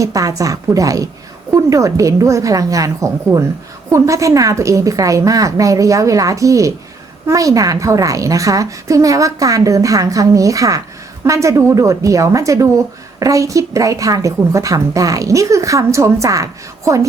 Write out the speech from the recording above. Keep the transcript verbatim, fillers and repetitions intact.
ตตาจากผู้ใด คุณโดดเด่นด้วยพลังงานของคุณ คุณพัฒนาตัวเองไปไกลมากในระยะเวลาที่ไม่นานเท่าไหร่นะคะ ถึงแม้ว่าการเดินทางครั้งนี้ค่ะ มันจะดูโดดเดี่ยว มันจะดูไร้ทิศไร้ทางแต่คุณก็ทำได้ นี่คือคำชมจากคน